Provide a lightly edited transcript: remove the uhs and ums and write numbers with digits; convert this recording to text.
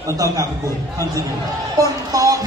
បន្តការប្រកួត Continue. បន្ត។